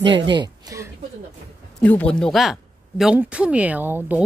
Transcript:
네네. 요 먼로가 명품이에요.